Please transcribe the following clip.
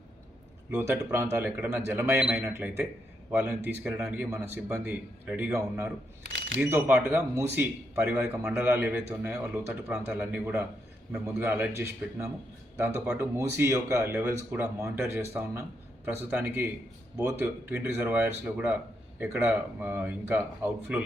లోతట్టు ప్రాంతాలు ఎక్కడైనా జలమయమైనట్లయితే వాళ్ళని తీసుకెళ్ళడానికి మన సిబ్బంది రెడీగా ఉన్నారు. దీంతో పాటుగా మూసి పరివాహిక మండలాలు ఏవైతే ఉన్నాయో ఆ లోతట్టు ప్రాంతాలన్నీ కూడా మేము ముందుగా అలర్ట్ చేసి పెట్టినాము. దాంతోపాటు మూసీ యొక్క లెవెల్స్ కూడా మానిటర్ చేస్తూ ఉన్నాం. ప్రస్తుతానికి బోత్ ట్విన్ రిజర్వాయర్స్లో కూడా ఎక్కడ ఇంకా అవుట్ఫ్లో.